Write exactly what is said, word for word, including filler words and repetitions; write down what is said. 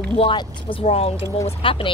What was wrong and what was happening.